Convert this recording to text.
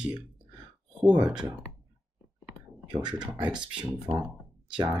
或者表示成 x 平方加。